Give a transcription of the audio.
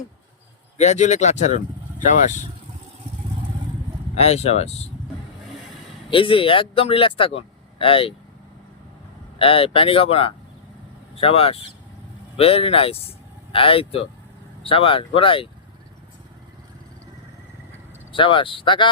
Gradually clutch ছাড়ুন। সাবাস, এই সাবাস, ইজি, একদম রিল্যাক্স থাকুন। এই এই প্যানিক হবো না। সাবাস, ভেরি নাইস। এই তো সাবাস, ঘোরাই, সাবাস, তাকা।